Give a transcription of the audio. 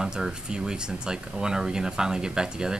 Month or a few weeks, and it's like, when are we gonna finally get back together?